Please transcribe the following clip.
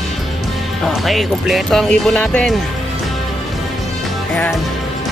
Okay, kumpleto ang ibon natin. Ayan.